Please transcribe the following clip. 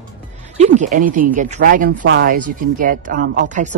You can get anything. You can get dragonflies. You can get all types of